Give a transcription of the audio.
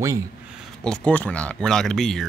Well, of course we're not. We're not going to be here.